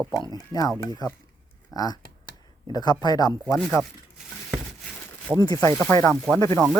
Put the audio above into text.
ป่องนี่ยาวดีครับ นี่นะครับไผ่ดำขวัญครับ ผมสิใส่ตะไคร้ดำขวัญเด้อพี่น้องเด้อ